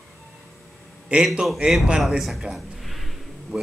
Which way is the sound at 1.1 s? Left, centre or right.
Right.